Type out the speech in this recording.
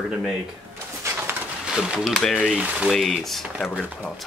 We're going to make the blueberry glaze that we're going to put on top.